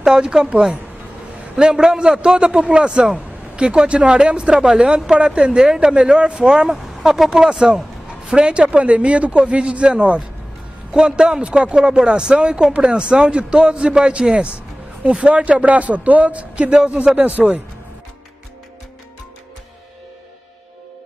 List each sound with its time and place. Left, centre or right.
0.0 s speech: centre
1.6 s speech: centre
6.7 s speech: centre; by 8.6 s right
8.6 s speech: right